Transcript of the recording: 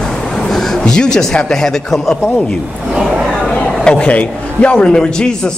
You just have to have it come up on you. Okay, y'all remember Jesus